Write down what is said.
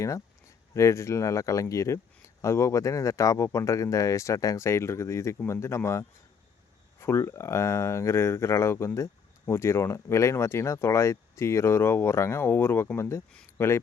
ரேடியேட்டரில் நல்லா கலங்கிரு. அதுபோக பார்த்தீங்கன்னா இந்த டாப் அப் பண்ணுறதுக்கு இந்த எக்ஸ்ட்ரா டேங்க் சைடில் இருக்குது. இதுக்கும் வந்து நம்ம ஃபுல் இருக்கிற அளவுக்கு வந்து ஊற்றிடணும். விலைன்னு பார்த்தீங்கன்னா 920 ரூபா போடுறாங்க. ஒவ்வொரு பக்கம் வந்து விலை.